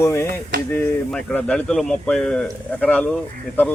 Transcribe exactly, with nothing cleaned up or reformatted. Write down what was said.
భూమి ఇది. మన ఇక్కడ దళితులు ముప్పై ఎకరాలు, ఇతరులు.